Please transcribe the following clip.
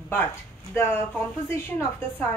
But the composition of the